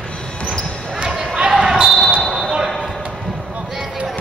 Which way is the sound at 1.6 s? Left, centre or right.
Right.